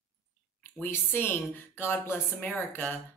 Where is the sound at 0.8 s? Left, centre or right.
Left.